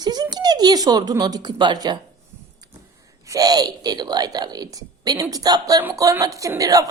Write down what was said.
Sizinki ne diye sordu Noddy kibarca. Şey, dedi Bay Duggett. Benim kitaplarımı koymak için bir raf.